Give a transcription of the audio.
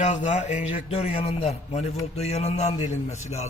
Biraz daha enjektör yanından, manifoldun yanından delinmesi lazım.